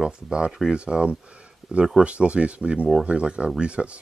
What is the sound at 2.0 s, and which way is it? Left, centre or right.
Speech, right.